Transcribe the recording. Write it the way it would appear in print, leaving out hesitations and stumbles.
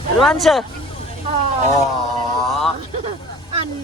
Rivansh.